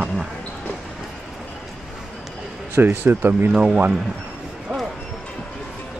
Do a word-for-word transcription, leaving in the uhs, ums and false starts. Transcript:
啊。这里是 Terminal One。